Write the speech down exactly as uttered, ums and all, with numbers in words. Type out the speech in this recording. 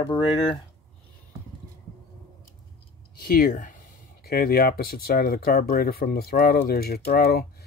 Carburetor here. Okay, the opposite side of the carburetor from the throttle. There's your throttle.